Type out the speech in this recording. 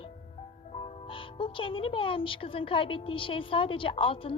Bu kendini beğenmiş kızın kaybettiği şey sadece altın.